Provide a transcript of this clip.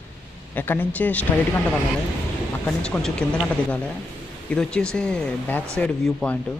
ఎక్కడి నుంచి స్ట్రైట్ గంట వెళ్ళాలి, అక్కడి నుంచి కొంచెం కింద గంట దిగాలి. ఇది వచ్చేసి back side view point.